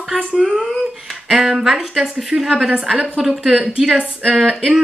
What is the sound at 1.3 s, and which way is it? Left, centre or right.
A woman's voice, centre.